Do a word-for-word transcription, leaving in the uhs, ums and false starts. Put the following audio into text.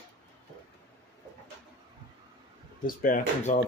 This bathroom's all